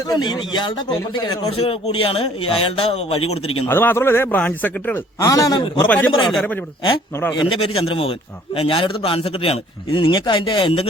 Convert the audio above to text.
ഇയാളുടെ പ്രോപ്പർട്ടി കിഴക്കോട്ട് കൂടിയാണ് അയാളുടെ വഴി കൊടുത്തിരിക്കുന്നത്. അത് മാത്രമല്ല, ബ്രാഞ്ച് സെക്രട്ടറിയാണ്. ആണാണ്, ഉറപ്പായിട്ടും പറയല്ലേ? ആൾക്കാരെ പരിചയപ്പെടു. നമ്മുടെ ആൾക്കാരെ. എന്റെ പേര് ചന്ദ്രമോഹൻ, ഞാനിവിടുത്തെ ബ്രാഞ്ച് സെക്രട്ടറിയാണ്. ഇത് നിങ്ങൾക്ക് അതിന്റെ എന്തെങ്കിലും.